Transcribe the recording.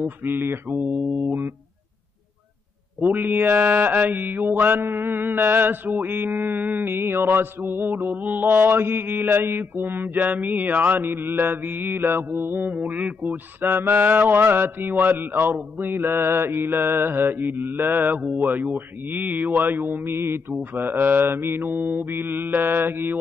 الْمُفْلِحُونَ. قُلْ يَا أَيُّهَا النَّاسُ إِنِّي رَسُولُ اللَّهِ إِلَيْكُمْ جَمِيعًا الَّذِي لَهُ مُلْكُ السَّمَاوَاتِ وَالْأَرْضِ ۖ لَا إِلَٰهَ إِلَّا هُوَ يُحْيِي وَيُمِيتُ ۖ فَآمِنُوا بِاللَّهِ.